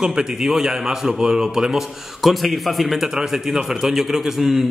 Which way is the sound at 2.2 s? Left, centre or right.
Centre.